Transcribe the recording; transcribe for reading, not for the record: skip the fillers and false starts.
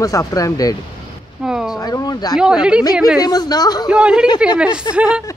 After I'm dead. Oh. So I don't want that. You're already famous. Make me famous now. You're already famous.